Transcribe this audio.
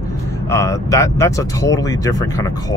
That's a totally different kind of car.